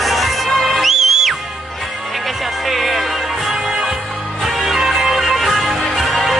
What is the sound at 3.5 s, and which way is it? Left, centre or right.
Music, centre.